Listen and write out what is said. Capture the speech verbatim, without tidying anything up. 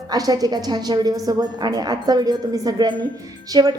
अशाच एका छानशा व्हिडिओसोबत. आणि आजचा व्हिडिओ तुम्ही सगळ्यांनी शेवट.